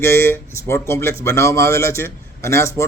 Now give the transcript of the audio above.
જગ્યાએ sport complex બનાવવામાં આવેલા છે અને આ સ્પોર્ટ.